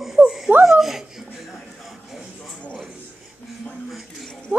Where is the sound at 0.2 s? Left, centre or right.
Right.